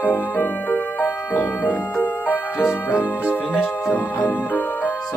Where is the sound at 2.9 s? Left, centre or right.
Right.